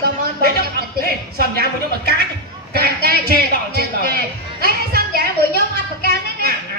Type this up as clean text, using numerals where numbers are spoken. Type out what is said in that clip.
បងអូនបងខ្ញុំ ទេសន្យាមួយខ្ញុំឲ្យកាច កាច ជេរដល់ជេរដល់ ហើយសន្យាមួយខ្ញុំអត់ប្រកាន់ទេណា។